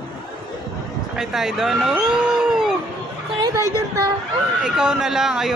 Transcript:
Sakay tayo doon. Oh! Sakay tayo dyan ta. Ikaw na lang. Ayaw.